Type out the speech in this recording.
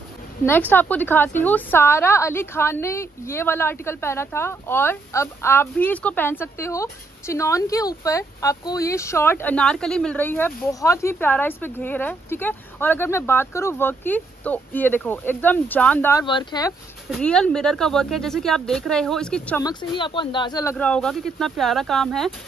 Next आपको दिखाती हूँ, सारा अली खान ने ये वाला आर्टिकल पहना था और अब आप भी इसको पहन सकते हो। चिनॉन के ऊपर आपको ये शॉर्ट अनारकली मिल रही है, बहुत ही प्यारा इस पे घेर है, ठीक है। और अगर मैं बात करूँ वर्क की तो ये देखो एकदम जानदार वर्क है, रियल मिरर का वर्क है। जैसे कि आप देख रहे हो, इसकी चमक से ही आपको अंदाजा लग रहा होगा कि कितना प्यारा काम है।